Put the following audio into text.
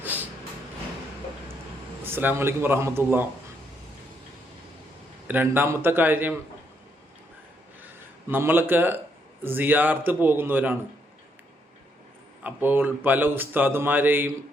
അസ്സലാമു അലൈക്കും വറഹ്മത്തുള്ളാഹി. രണ്ടാമത്തെ കാര്യം, നമ്മളൊക്കെ സിയാർത്ത് പോകുന്നവരാണ്. അപ്പോൾ പല ഉസ്താദുമാരെയും